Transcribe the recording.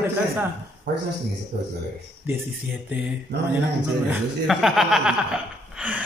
De casa. ¿Cuántos años tienes? Pues, a ver. 17. Mañana No, ya, en serio, cumplo nueve. yo sí.